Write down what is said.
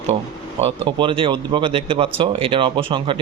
উপরে যে উদ্দীপক দেখতে পাচ্ছ এটার অপর সংখ্যাটি।